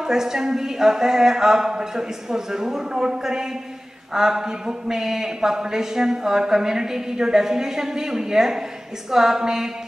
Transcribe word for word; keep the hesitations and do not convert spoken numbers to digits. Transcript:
Question भी आता है, आप बच्चों इसको ज़रूर नोट करें। आपकी बुक में पॉपुलेशन और कम्युनिटी की जो डेफिनेशन दी हुई है, इसको आपने।